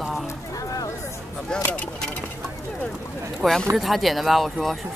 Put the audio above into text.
啊！果然不是他点的吧？我说是不是？